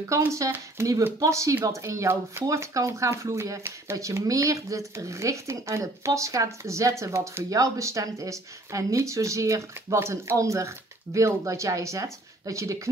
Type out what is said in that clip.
Kansen, nieuwe passie wat in jou voort kan gaan vloeien. Dat je meer de richting en het pas gaat zetten wat voor jou bestemd is. En niet zozeer wat een ander wil dat jij zet. Dat je de